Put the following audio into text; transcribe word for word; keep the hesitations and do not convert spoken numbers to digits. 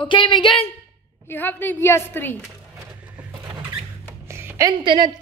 Okay, Miguel, you have the P S three. Internet.